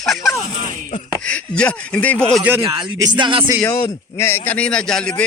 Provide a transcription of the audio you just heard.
Hindi bukod yun. Isda kasi yun. Kanina Jollibee.